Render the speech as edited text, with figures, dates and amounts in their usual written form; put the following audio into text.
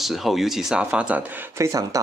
时候，尤其是它发展非常大。